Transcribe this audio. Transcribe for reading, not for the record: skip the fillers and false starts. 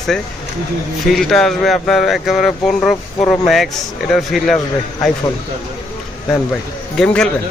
ফিলটা আসবে আপনার একেবারে 15 প্রো ম্যাক্স, এটার ফিল আসবে আইফোন। নেন ভাই, গেম খেলবেন?